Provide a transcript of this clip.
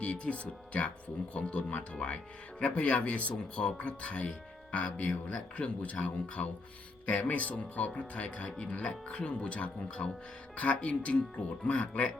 ดีที่สุดจากฝูงของตนมาถวาย และพระยาเวห์ทรงพอพระทัยอาเบลและเครื่องบูชาของเขา แต่ไม่ทรงพอพระทัยคาอินและเครื่องบูชาของเขา คาอินจึงโกรธมากและ